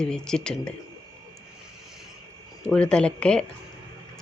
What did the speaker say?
വെച്ചിട്ടുണ്ട്. ഒരു തലക്കെ.